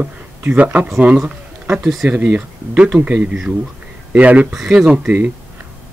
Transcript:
Tu vas apprendre à te servir de ton cahier du jour et à le présenter.